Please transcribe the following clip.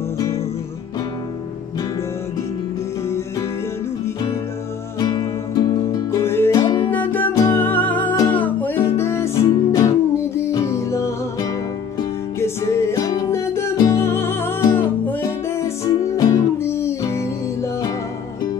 දුරාගින්නේ ඇයි අලු වීලා? කොහේ යන්නද මා ඔය දැසින් දැන් මිදීලා? කෙසේ යන්නද මා ඔය දැසින් වෙන් දීලා?